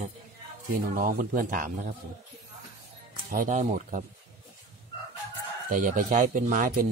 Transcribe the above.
ที่น้องๆเพื่อนๆถามนะครับผม ใช้ได้หมดครับ แต่อย่าไปใช้เป็นไม้เป็น